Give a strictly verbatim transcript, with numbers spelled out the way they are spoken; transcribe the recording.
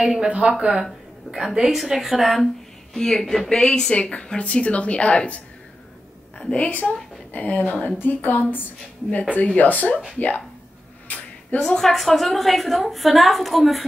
Kleding met hakken heb ik aan deze rek gedaan. Hier de basic, maar dat ziet er nog niet uit. Aan deze. En dan aan die kant met de jassen. Ja. Dus dat ga ik straks ook nog even doen. Vanavond komt mijn vriend.